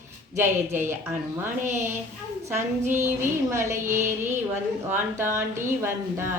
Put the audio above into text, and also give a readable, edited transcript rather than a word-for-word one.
ஜெய ஜெய அனுமானே. சஞ்சீவி மலையேறி வான் தாண்டி வந்தாய்.